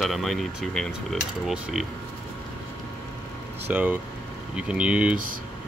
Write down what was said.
I might need two hands for this, but we'll see. So you can use